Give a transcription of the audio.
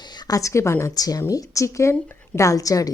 আজকে বানাচ্ছি আমি চিকেন ডালচা।